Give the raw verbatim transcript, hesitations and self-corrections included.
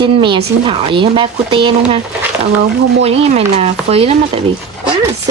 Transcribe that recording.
Xin mèo xin thỏ gì ba cute luôn ha. Mọi người không mua những em này là phí lắm á, tại vì quá là xinh.